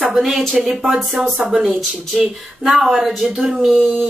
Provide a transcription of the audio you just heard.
Sabonete, ele pode ser um sabonete de na hora de dormir.